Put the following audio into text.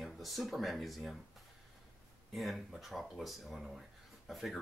The Superman Museum in Metropolis, Illinois. I figure